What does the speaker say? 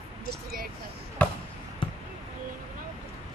Just to get.